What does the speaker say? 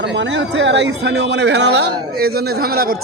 মানে হচ্ছে এরা স্থানীয় মানে ভ্যানালা, এই জন্য ঝামেলা করছে।